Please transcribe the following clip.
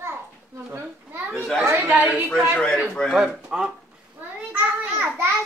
There's ice cream in the refrigerator for him. Go ahead.